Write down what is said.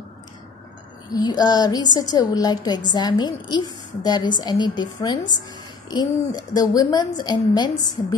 Researcher would like to examine if there is any difference in the women's and men's